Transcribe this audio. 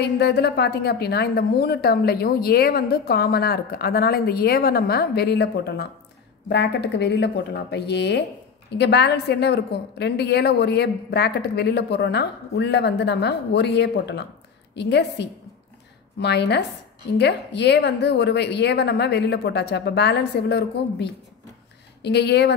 இந்த இதில் பார்த்தீங்க அப்படின்னா இந்த மூணு டேர்ம்லையும் ஏ வந்து காமனாக இருக்குது. அதனால் இந்த ஏவை நம்ம வெளியில் போட்டலாம், ப்ராக்கெட்டுக்கு வெளியில் போட்டலாம். அப்போ ஏ இங்கே பேலன்ஸ் என்ன இருக்கும்? ரெண்டு ஏல ஒரு ஏ ப்ராக்கெட்டுக்கு வெளியில் போடுறோன்னா உள்ளே வந்து நம்ம ஒரு ஏ போட்டலாம். இங்கே சி மைனஸ் இங்கே ஏ வந்து ஒரு ஏவை நம்ம வெளியில் போட்டாச்சு. அப்போ பேலன்ஸ் எவ்வளோ இருக்கும்? பி. இங்கே ஏ.